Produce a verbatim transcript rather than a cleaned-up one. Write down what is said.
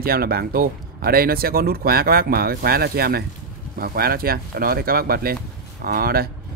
Cho em là bảng tô. Ở đây nó sẽ có nút khóa, các bác mở cái khóa ra cho em này, mở khóa ra cho em, sau đó thì các bác bật lên. Đó, đây.